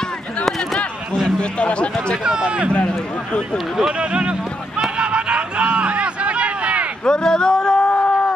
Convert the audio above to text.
Joder, tú estabas anoche como para arbitrar hoy. ¡No, no, no, no! ¡Corredores!